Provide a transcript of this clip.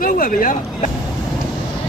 हुआ भैया।